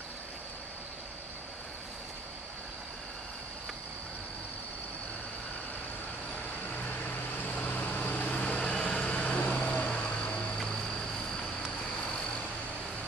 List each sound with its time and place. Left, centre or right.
7.1 s vehicle: left
8.5 s vehicle: centre
9.0 s vehicle: left